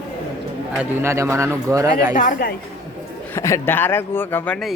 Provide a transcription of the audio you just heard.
આ જૂના જમાનાનું ઘર હે ગાઈસ. ઢારક ખબર નહીં.